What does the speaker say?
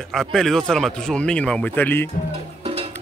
Appel ezosalama toujours mingi na makambo etali.